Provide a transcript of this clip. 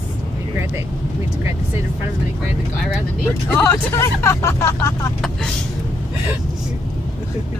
He went to grab the seat in front of him and he grabbed the guy around the neck. Oh,